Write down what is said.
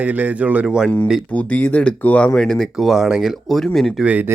Mileage ഉള്ളൊരു വണ്ടി പുതിയത് എടുക്കുവാൻ വേണ്ടി നിൽക്കുവാണെങ്കിൽ ഒരു മിനിറ്റ് വെയിറ്റ്.